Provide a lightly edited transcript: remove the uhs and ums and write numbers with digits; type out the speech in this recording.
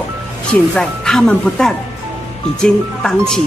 现在他们不但已经当起。